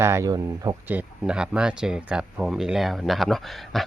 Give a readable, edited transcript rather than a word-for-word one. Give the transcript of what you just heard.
ายน 67 นะครับ มาเจอกับผมอีกแล้วนะครับเนาะอ่ะ